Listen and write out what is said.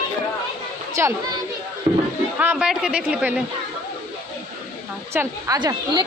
चल, हाँ बैठ के देख ले पहले। हाँ चल आजा। ले।